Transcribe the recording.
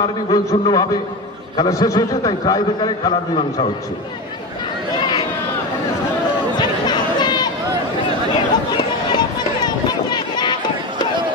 Army গোল শূন্যভাবে খেলা শেষ হয়েছে, তাই ট্রাইব্রেকারে খেলার মীমাংসা হচ্ছে।